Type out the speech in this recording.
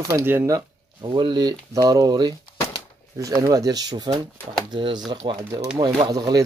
الشوفان ديالنا هو اللي ضروري، جوج أنواع ديال الشوفان، واحد أزرق واحد، المهم واحد غليظ.